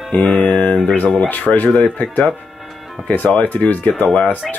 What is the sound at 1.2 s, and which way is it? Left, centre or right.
Speech, left.